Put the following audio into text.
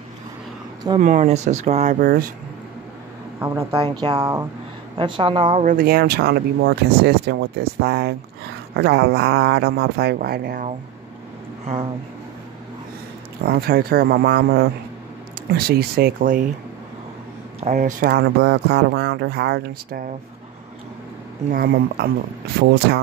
Good morning, subscribers. I want to thank y'all. Let y'all know I really am trying to be more consistent with this thing. I got a lot on my plate right now. I take care of my mama. She's sickly. I just found a blood clot around her heart and stuff. You know, I'm a full-time.